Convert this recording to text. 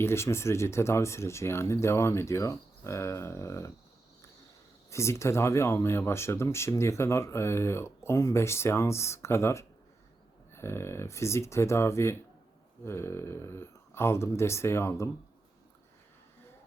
İyileşme süreci, tedavi süreci yani devam ediyor. Fizik tedavi almaya başladım. Şimdiye kadar 15 seans kadar fizik tedavi aldım, desteği aldım.